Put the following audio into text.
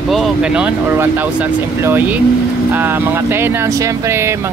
Ganon, or 1,000 employee. Mga tenants, syempre, mga